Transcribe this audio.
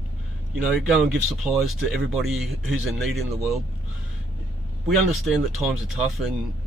You know, go and give supplies to everybody who's in need in the world. We understand that times are tough and